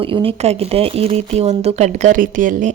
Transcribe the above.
Unique ಆಗಿದೆ ಈ ರೀತಿ ಒಂದು ಖಡ್ಗ ರೀತಿಯಲ್ಲಿ.